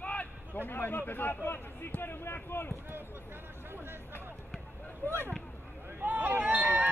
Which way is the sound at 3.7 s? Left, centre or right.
Right.